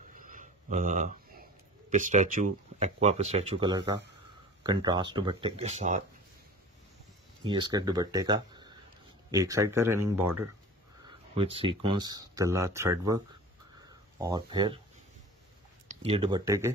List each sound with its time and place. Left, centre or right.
0.1 s a sound: right
1.9 s speech: right
7.4 s speech: centre
15.9 s speech: centre